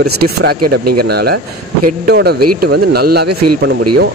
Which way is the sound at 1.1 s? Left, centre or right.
Right.